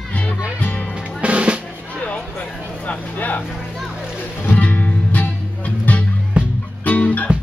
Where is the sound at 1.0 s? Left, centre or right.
Right.